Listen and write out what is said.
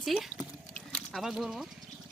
আবার ধরবো।